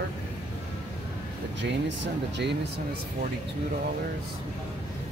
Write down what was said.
The Jameson is $42.